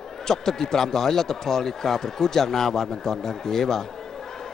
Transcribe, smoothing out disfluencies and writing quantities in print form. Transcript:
ចប់ទឹកទី5ទៅហើយលទ្ធផលនៃការប្រកួតយ៉ាងណាបាទមិនទាន់ដឹងទេបាទ។